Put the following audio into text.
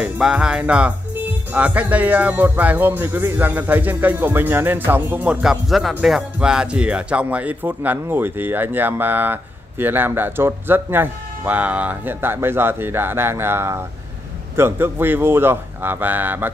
732N. Cách đây một vài hôm thì quý vị rằng thấy trên kênh của mình nên sóng cũng một cặp rất là đẹp, và chỉ ở trong ít phút ngắn ngủi thì anh em phía Nam đã chốt rất nhanh, và hiện tại bây giờ thì đã đang là thưởng thức vi vu rồi. Và bác.